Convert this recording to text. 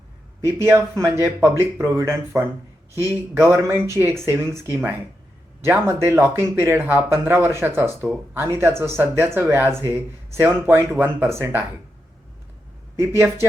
PPF म्हणजे public provident fund. ही गव्हर्नमेंटची एक saving scheme आहे, ज्यामध्ये लॉकिंग पिरियड हा 15 वर्षाचा असतो आणि त्याचं सध्याचं व्याज हे 7.1% आहे. PPFचे.